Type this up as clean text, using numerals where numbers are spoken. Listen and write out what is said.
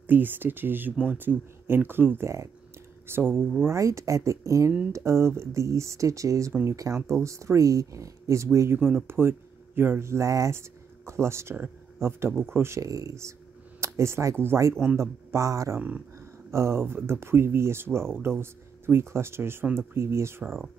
These stitches, you want to include that. So right at the end of these stitches, when you count those three, is where you're going to put your last cluster of double crochets. It's like right on the bottom of the previous row, those three clusters from the previous row.